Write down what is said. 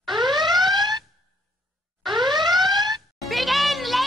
Begin,